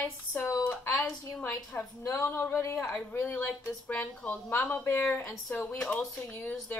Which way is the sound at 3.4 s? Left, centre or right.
Centre.